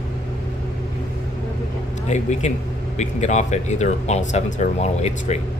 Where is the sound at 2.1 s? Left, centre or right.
Left.